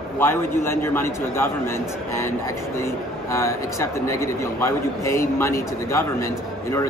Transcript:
Why would you lend your money to a government and actually accept a negative yield? Why would you pay money to the government in order